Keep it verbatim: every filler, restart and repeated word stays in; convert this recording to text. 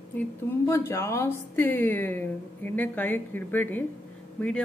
ಇದು ತುಂಬ ಜಾಸ್ತಿ ಎಣ್ಣೆ ಕಾಯಕ್ಕೆ ಇಡಬೇಡಿ, ಮೀಡಿಯಮ್.